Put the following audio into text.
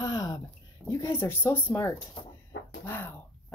You guys are so smart. Wow.